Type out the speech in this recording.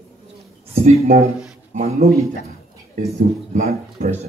Sphygmomanometer is to blood pressure.